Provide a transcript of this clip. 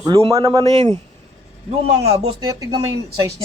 Luma naman na yun eh. Luma nga, boss. Tignan mo yung size niya.